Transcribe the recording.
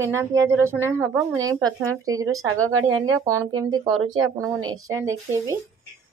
ବିନା ପିଆଜ ରସୁଣ ହେବ। ମୁଁ ଯାଇ ପ୍ରଥମେ ଫ୍ରିଜରୁ ଶାଗ କାଢ଼ି ଆଣିଲି, ଆଉ କ'ଣ କେମିତି କରୁଛି ଆପଣଙ୍କୁ ନିଶ୍ଚୟ ଦେଖେଇବି।